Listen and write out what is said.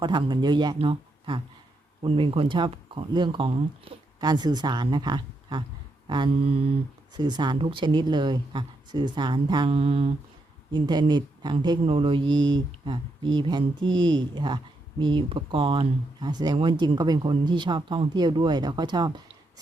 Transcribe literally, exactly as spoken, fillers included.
ก็ทำกันเยอะแยะเนาะค่ะ คุณเป็นคนชอบของเรื่องของการสื่อสารนะคะค่ะ การ สื่อสารทุกชนิดเลยค่ะ สื่อสารทาง อินเทอร์เน็ตทางเทคโนโลยีค่ะมีแผนที่ค่ะ มีอุปกรณ์ค่ะแสดงว่าจริงก็เป็นคนที่ชอบท่องเที่ยวด้วย แล้วก็ชอบ